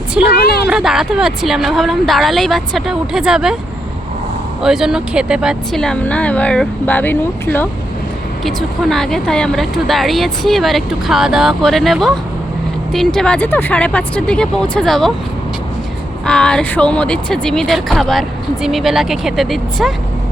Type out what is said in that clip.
ছিল বলে আমরা দাঁড়াতে পারছিলাম না, ভাবলাম দাঁড়ালেই বাচ্চাটা উঠে যাবে, ওই জন্য খেতে পাচ্ছিলাম না। এবার বাবিন উঠলো কিছুক্ষণ আগে, তাই আমরা একটু দাঁড়িয়েছি। এবার একটু খাওয়া দাওয়া করে নেব। 3টে বাজে তো, 5:30টার দিকে পৌঁছে যাব। আর সৌম্য দিচ্ছে জিমিদের খাবার, জিমি বেলাকে খেতে দিচ্ছে।